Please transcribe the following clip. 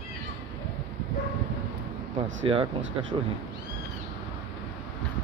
Passear com os cachorrinhos.